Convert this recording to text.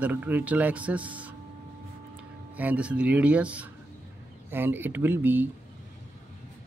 The radial axis, and this is the radius, and it will be.